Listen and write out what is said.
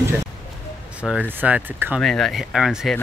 So I decided to come in. Aaron's here.